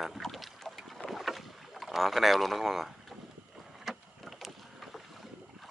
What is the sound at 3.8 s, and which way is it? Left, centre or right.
Vehicle, centre.